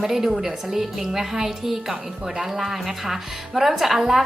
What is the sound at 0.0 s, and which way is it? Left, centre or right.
A woman's voice, centre.